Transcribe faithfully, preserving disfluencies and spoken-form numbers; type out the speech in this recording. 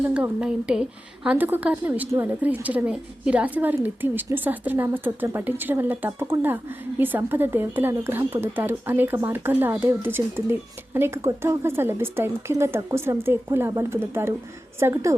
అనుకూలంగా ఉన్నాయంటే అందుకు కారణం విష్ణు అనుగ్రహించడమే. ఈ రాశి వారు నిత్యం విష్ణు సహస్రనామ స్తోత్రం పఠించడం వల్ల తప్పకుండా ఈ సంపద దేవతల అనుగ్రహం పొందుతారు. అనేక మార్గాల్లో ఆదాయ వృద్ధి చెందుతుంది. అనేక కొత్త అవకాశాలు లభిస్తాయి. ముఖ్యంగా తక్కువ శ్రమతో ఎక్కువ లాభాలు పొందుతారు. సగటు.